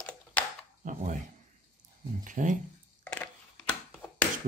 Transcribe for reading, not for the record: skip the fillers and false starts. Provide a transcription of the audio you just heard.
that way. Okay.